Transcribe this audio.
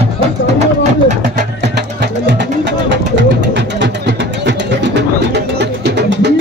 تاڑیاں مار۔